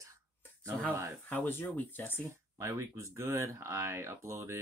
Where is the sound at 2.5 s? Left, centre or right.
Right.